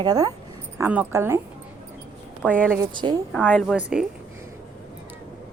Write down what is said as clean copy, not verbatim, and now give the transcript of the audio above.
కదా, ఆ ముక్కల్ని పొయ్యి వెలిగించి ఆయిల్ పోసి.